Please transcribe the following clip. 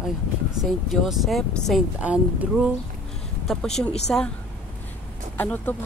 Ay, Saint Joseph, Saint Andrew. Tapos yung isa, ano to?